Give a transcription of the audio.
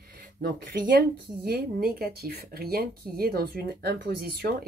Donc rien qui est négatif, rien qui est dans une imposition.